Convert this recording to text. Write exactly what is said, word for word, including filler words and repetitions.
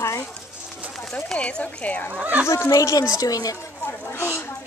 Hi. It's okay, it's okay. I'm not gonna. Look, Megan's doing it.